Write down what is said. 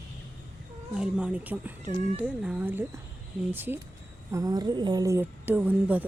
மயில் மாணிக்கம் 2 4 5 6 7 8 9.